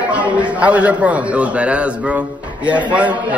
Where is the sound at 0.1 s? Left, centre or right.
Centre.